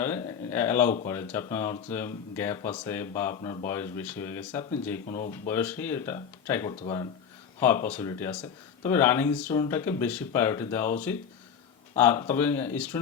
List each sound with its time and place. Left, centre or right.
0.0 s speech: centre
5.0 s speech: left
5.3 s speech: centre
11.9 s speech: centre